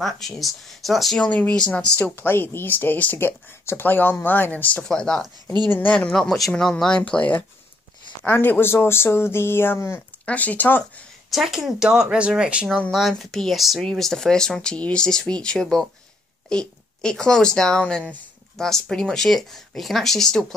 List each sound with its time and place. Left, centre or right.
0.0 s speech: centre
1.1 s speech: centre
2.1 s speech: left
4.8 s speech: centre
5.7 s speech: left
6.1 s speech: centre
7.0 s speech: centre; by 10.0 s left
10.2 s speech: left
11.2 s speech: centre
13.2 s speech: centre